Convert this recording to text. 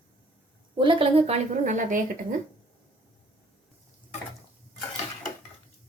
உருளைக்கிழங்கு காலிஃப்ளவரும் நல்லா வேகட்டுங்க.